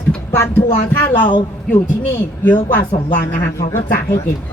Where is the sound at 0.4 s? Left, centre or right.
Left.